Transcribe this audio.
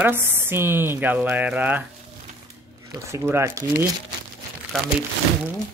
Agora sim, galera. Deixa eu segurar aqui. Ficar meio curvo.